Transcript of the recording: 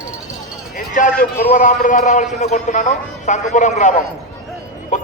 Incharge కురువరాముడు గారు రావాల్సిందిగా కోరుతున్నాను. సంకపురం గ్రామం.